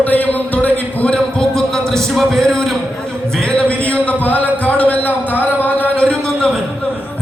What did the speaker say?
കോട്ടയും തുടങ്ങി പൂരം പൂക്കുന്ന തൃശ്ശിവ പേരൂരും വേല വിരിയുന്ന പാലക്കാടുമെല്ലാം താരമാകാൻ ഒരുങ്ങുന്നവൻ.